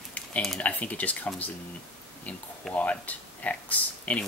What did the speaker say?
And I think it just comes in quad X.